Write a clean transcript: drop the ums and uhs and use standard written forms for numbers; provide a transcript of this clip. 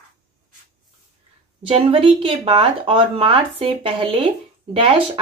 जनवरी के बाद और मार्च से पहले डैश।